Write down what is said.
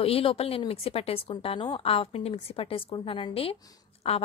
ఈ లోపల నేను మిక్సీ పట్టేసుకుంటాను. ఆవపిండి మిక్సీ పట్టేసుకుంటున్నానండి.